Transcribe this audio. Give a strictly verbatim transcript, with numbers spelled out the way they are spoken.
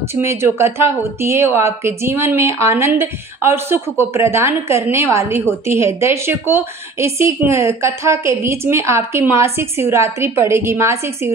में जो कथा होती है वो आपके जीवन में आनंद और सुख को प्रदान करने वाली होती है। दर्शकों, इसी कथा के बीच में आपकी मासिक शिवरात्रि पड़ेगी। मासिक शिव।